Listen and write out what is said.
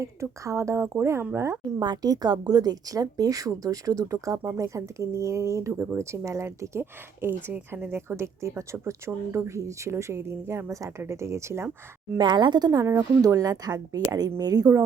একটু খাওয়া দাওয়া করে আমরা মাটির কাপগুলো দেখছিলাম, বেশ সুন্দর ছিল। দুটো কাপ আমরা এখান থেকে নিয়ে নিয়ে ঢুকে পড়েছি মেলার দিকে। এই যে এখানে দেখো, দেখতেই পাচ্ছ প্রচণ্ড ভিড় ছিল সেই দিনকে, আমরা স্যাটারডেতে গেছিলাম। মেলাতে তো নানা রকম দোলনা থাকবেই, আর এই মেরিগো।